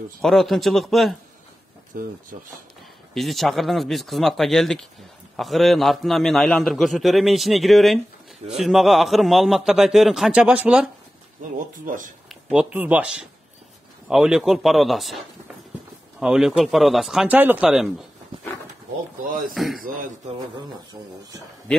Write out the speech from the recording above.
Коро тынччылыкпы? Тынч, жакшы. Бизди чакырдыңыз, биз кызматка келдик. Акырын артынан мен айландырып көрсөтө берейин, мен ичине кире берейин. Сиз мага акырын маалыматтарды айта бериң. Канча баш булар? Булар 30 баш. 30 баш. Аулекол породасы. Аулекол породасы. Канча айлыктар эми бул? 6 ай, 8 айлыктар бар да, мына чоңдорчу. Ден.